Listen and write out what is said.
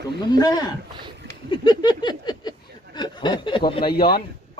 สมน้ำหน้า กดไหลย้อน